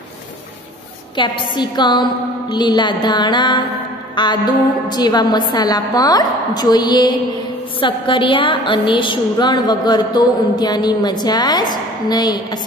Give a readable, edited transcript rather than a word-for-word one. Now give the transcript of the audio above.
Capsicum, લીલા ધાણા, આદુ જેવા મસાલા પણ જોઈએ. સક્કરિયા અને સુરણ વગર તો ઊંધિયાની મજા જ નહીં.